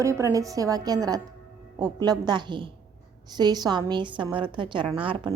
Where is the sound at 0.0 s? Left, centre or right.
Centre.